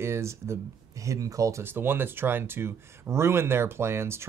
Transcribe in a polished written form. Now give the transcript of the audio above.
Is the hidden cultist, the one that's trying to ruin their plans,